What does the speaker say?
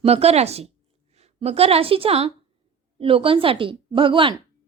मकर राशी. मकर राशीच्या लोकांसाठी भगवान.